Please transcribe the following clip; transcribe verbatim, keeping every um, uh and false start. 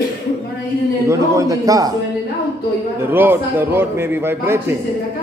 Van a ir en el You're going to go in the car. ómnibus O en el auto y van a The road- the road pasar por may be vibrating. Baches en la.